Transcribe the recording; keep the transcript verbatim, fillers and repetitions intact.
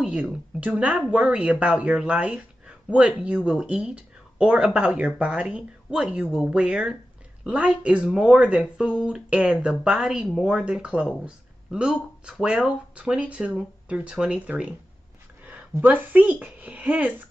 You, do not worry about your life, what you will eat, or about your body, what you will wear. Life is more than food and the body more than clothes. Luke twelve twenty-two through twenty-three. But seek his